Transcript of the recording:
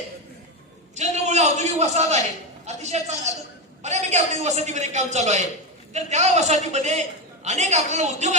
चंद्रमौळी औद्योगिक वसाहत आहे, अतिशय बऱ्यापैकी आपल्या वसाहतीमध्ये काम चालू आहे. तर त्या वसाहतीमध्ये अनेक आपल्याला उद्योग.